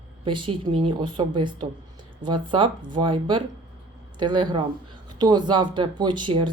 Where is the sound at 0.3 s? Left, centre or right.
Right.